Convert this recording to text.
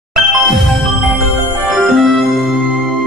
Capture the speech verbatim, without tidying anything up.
(no speech)